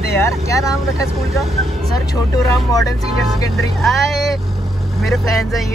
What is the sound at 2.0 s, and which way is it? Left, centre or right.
Speech, centre.